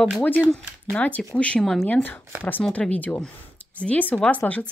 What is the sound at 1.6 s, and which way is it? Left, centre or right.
Speech, centre.